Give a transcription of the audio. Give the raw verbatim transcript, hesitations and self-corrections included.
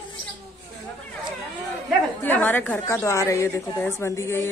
ये हमारे घर का द्वार है, ये देखो भैंस बंधी गई है।